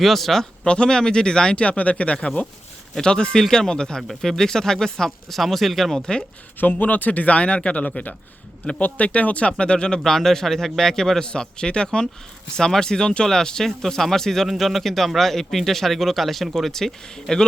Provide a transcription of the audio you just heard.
ভিউয়ার্সরা, প্রথমে আমি যে ডিজাইনটি আপনাদেরকে দেখাবো এটা হচ্ছে সিল্কের মধ্যে থাকবে। ফেব্রিক্সটা থাকবে সামো সিল্কের মধ্যে, সম্পূর্ণ হচ্ছে ডিজাইনার ক্যাটালগ এটা। মানে প্রত্যেকটাই হচ্ছে আপনাদের জন্য ব্র্যান্ডের শাড়ি থাকবে, একেবারে সফট। যেহেতু এখন সামার সিজন চলে আসছে, তো সামার সিজনের জন্য কিন্তু আমরা এই প্রিন্টের শাড়িগুলো কালেকশন করেছি। এগুলো।